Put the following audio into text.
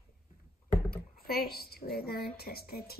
First, we're going to test the